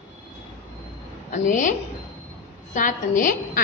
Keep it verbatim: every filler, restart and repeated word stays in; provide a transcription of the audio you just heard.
અને સાત અને.